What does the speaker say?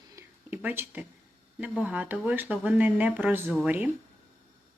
І бачите, небагато вийшло, вони не прозорі.